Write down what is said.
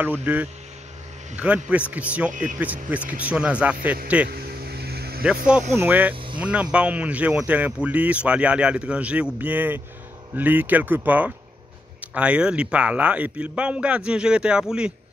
W de grande prescription et petite prescription nan zafè tè. Dèfwa ou konn wè, moun nan ba yon moun jere yon tèren pou li, swa li ale aletranje oubyen li kèlke pa ayè, li pa la, epi l ba yon gadyen jere tè a pou li.